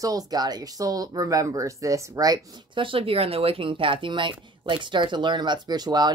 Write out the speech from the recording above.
Soul's got it. Your soul remembers this, right? Especially if you're on the awakening path, you might like start to learn about spirituality.